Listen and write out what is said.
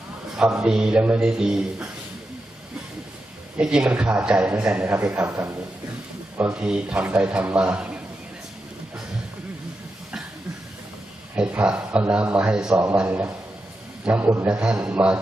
ทำดีแล้วไม่ได้ดี นี่จริงมันคาใจเหมือนกันนะครับไอ้คำคำนี้ บางทีทำไปทำมา ให้พระเอาน้ำมาให้2 วันแล้ว น้ำอุ่นนะท่านมา